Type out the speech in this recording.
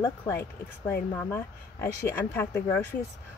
Look like, explained Mama as she unpacked the groceries.